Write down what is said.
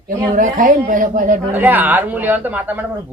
એ મોરા ખાઈને પાછા પાછા ઢોળે. અરે હાર હું લેવાનું તો માતા માટે પણ.